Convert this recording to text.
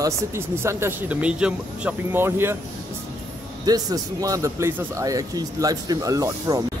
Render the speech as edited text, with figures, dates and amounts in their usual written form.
City's Nisantasi, the major shopping mall here. This is one of the places I actually live stream a lot from.